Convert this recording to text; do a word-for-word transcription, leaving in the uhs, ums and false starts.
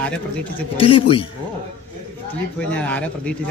ആരെ പ്രതീക്ഷിച്ച് പോയി? ഇറ്റലി പോയി. ഓ, ഇറ്റലി പോയി. ഞാൻ ആരെ പ്രതീക്ഷിച്ച്.